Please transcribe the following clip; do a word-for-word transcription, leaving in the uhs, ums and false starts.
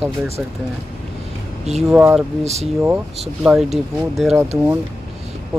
आप देख सकते हैं U R B C O supply depot Dehradun.